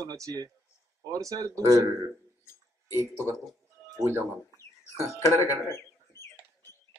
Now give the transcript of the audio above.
होना चाहिए। और सर दूसरा एक तो कर दो, भूल जाऊंगा मैं। खड़े रहे, खड़े रहे।